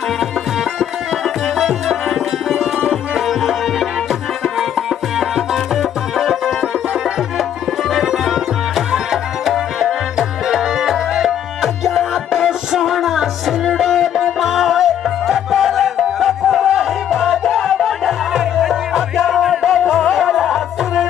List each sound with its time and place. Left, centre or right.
0.7 s music: centre